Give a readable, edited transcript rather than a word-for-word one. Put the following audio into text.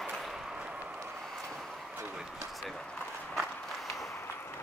Always wish to say that.